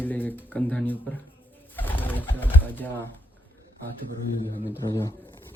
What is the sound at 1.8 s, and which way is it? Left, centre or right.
Bird, centre.